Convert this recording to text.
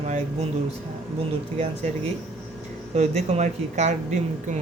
আমার এক বন্ধুর থেকে আনছি আর কি। তো দেখো আর কি কার ডিম কেমন।